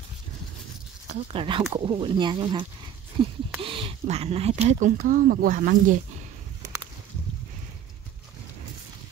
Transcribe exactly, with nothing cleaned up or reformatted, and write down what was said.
Ớt là rau củ vườn nhà chứ hả? Bạn ai tới cũng có mà quà mang về.